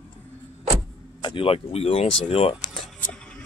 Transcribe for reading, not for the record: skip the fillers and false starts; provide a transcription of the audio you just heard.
I do like the wheels. I do like.